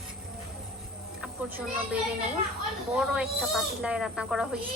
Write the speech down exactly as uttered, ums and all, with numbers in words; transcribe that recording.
আপুর জন্য বেড়ে নেই, বড় একটা পাতিলায় রান্না করা হয়েছে।